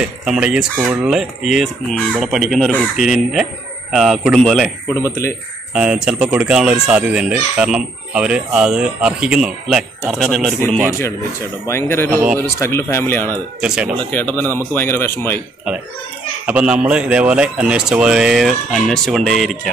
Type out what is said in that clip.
നമ്മുടെ ഈ സ്കൂളിൽ ഇവിടെ പഠിക്കുന്ന ഒരു കുട്ടീന്റെ കുടുംബം അല്ലേ, കുടുംബത്തിൽ ചിലപ്പോൾ കൊടുക്കാനുള്ള ഒരു സാധ്യതയുണ്ട്. കാരണം അവർ അത് അർഹിക്കുന്നു അല്ലേ, അർഹതയുള്ള ഒരു കുടുംബമാണ്. തീർച്ചയായിട്ടും തീർച്ചയായിട്ടും ഭയങ്കര ഒരു സ്ട്രഗിൾ ഫാമിലിയാണത്. തീർച്ചയായിട്ടും. നമ്മൾ കേട്ടപ്പോൾ തന്നെ നമുക്ക് ഭയങ്കര വിഷമമായി. അതെ, അപ്പം നമ്മൾ ഇതേപോലെ അന്വേഷിച്ചു കൊണ്ടേയിരിക്കുകയാണ്.